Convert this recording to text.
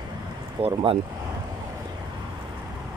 Foreman.